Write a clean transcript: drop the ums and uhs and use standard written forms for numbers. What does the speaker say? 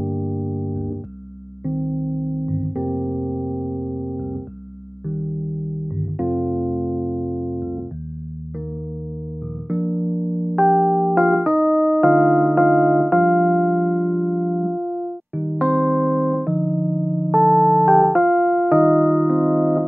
(no speech)